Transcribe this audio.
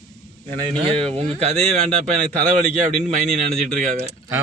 எனக்கு நீங்க உங்க கதையே வேண்டாம்ப்பா, எனக்கு தலைவலிக்க அப்படின்னு மைனி நினைச்சிட்டு இருக்காங்க.